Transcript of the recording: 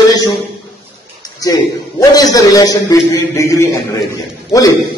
ویلی شو چې what is the relation between degree and radian؟ ولې؟